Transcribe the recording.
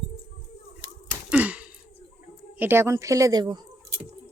এটা এখন ফেলে দেব।